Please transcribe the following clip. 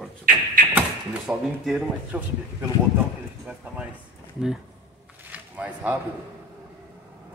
Ele sobe inteiro, mas deixa eu subir aqui pelo botão que ele vai ficar mais, né? Mais rápido.